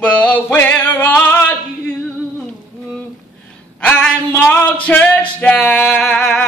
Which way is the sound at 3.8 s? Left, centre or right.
Centre.